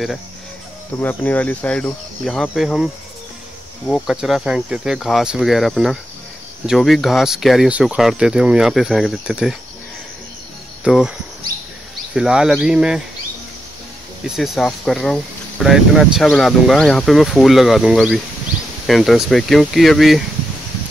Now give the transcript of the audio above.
है। तो मैं अपनी वाली साइड हूँ। यहाँ पे हम वो कचरा फेंकते थे, घास वगैरह अपना जो भी घास क्यारियों से उखाड़ते थे हम यहाँ पे फेंक देते थे। तो फ़िलहाल अभी मैं इसे साफ़ कर रहा हूँ, थोड़ा इतना अच्छा बना दूँगा। यहाँ पे मैं फूल लगा दूँगा अभी एंट्रेंस में, क्योंकि अभी।